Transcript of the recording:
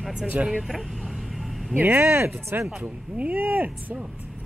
A centrum jutro? Nie, do centrum. Nie, co ty?